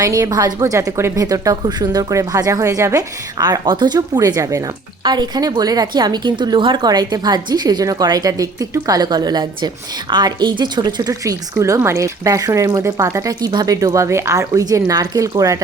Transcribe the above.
নিয়ে ভাজবো, যাতে করে ভেতরটাও খুব সুন্দর করে ভাজা হয়ে যাবে আর অথচ পুড়ে যাবে না। আর এখানে বলে রাখি, আমি কিন্তু লোহার কড়াইতে ভাজছি, সেই জন্য কড়াইটা দেখতে একটু কালো কালো লাগছে। আর এই যে ছোট ছোট ট্রিক্সগুলো, মানে বেসনের মধ্যে পাতাটা কিভাবে ডোবাবে আর ওই যে নারকেল কোড়াটা।